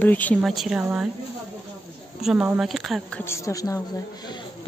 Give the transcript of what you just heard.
Брючный материалай. Уже маълума, ки качествош нағзай.